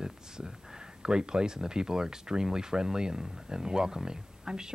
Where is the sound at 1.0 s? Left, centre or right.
Right.